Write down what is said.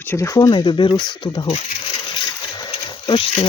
Телефона і доберусь туди. Бачите,